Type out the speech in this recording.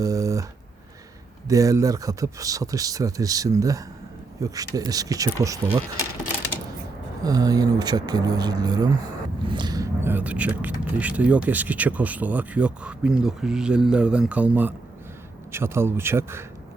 Değerler katıp satış stratejisinde yok işte eski Çekoslovak. Yine uçak geliyor, özür diliyorum. Evet, uçak gitti. İşte yok eski Çekoslovak, yok 1950'lerden kalma çatal bıçak.